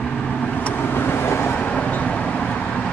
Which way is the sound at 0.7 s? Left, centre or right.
Left.